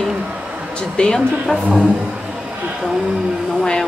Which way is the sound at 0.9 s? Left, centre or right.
Centre.